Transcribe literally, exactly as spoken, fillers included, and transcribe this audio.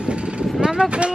Mama.